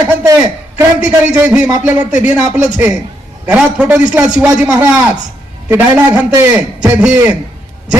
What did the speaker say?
म्हणते क्रांतिकारी जय भीम. आपल्याला वाटतं भीम आपलंच आहे. घरात फोटो दिसला शिवाजी महाराज, ते डायलॉग म्हणते जय भीम. जय.